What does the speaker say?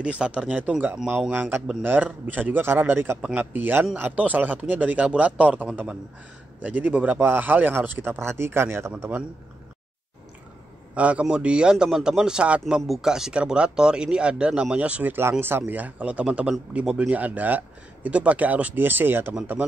Jadi starternya itu nggak mau ngangkat bener, bisa juga karena dari pengapian atau salah satunya dari karburator teman-teman. Ya, jadi beberapa hal yang harus kita perhatikan ya teman-teman. Kemudian teman-teman saat membuka si karburator ini ada namanya switch langsam ya. Kalau teman-teman di mobilnya ada, itu pakai arus DC ya teman-teman.